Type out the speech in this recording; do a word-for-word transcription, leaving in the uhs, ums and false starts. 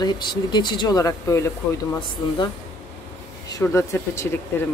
Hep şimdi geçici olarak böyle koydum aslında. Şurada tepe çeliklerim.